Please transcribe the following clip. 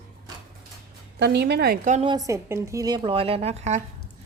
ตอนนี้แม่หน่อยก็นวดเสร็จเป็นที่เรียบร้อยแล้วนะคะ